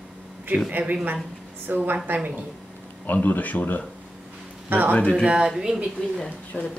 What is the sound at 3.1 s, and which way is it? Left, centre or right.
Speech, left.